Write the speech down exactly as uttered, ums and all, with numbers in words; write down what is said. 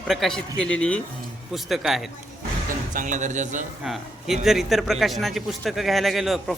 प्रकाशित केलेली ही पुस्तकं आहेत. अत्यंत चांगल्या दर्जाचं. हां, ही जर इतर प्रकाशनाची पुस्तकं घ्यायला गेलो.